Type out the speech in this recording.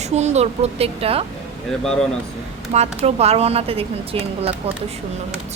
সুন্দর প্রত্যেকটা। এটা 12 আনা আছে। মাত্র 12 আনাতে দেখুন চেনগুলো কত সুন্দর হচ্ছে।